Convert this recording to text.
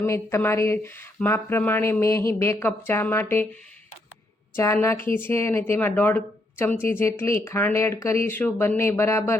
તમે તમારી માપ પ્રમાણે મેં અહીં 2 કપ ચા માટે ચા નાખી છે અને તેમાં 1.5 ચમચી જેટલી ખાંડ એડ કરીશું. બંને બરાબર.